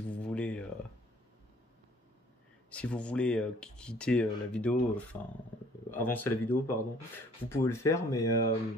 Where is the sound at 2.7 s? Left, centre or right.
Centre.